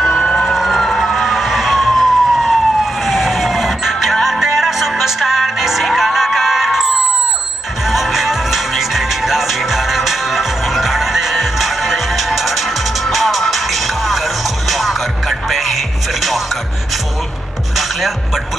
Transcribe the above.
यार तेरा सुपरस्टार देसी कलाकार। मम्मी डैडी दा भी डर दिल तो हुण कड़ दे। एक काम कर, खोल लॉकर, कट पैसे फिर लॉकर, फोन रख लिया बट।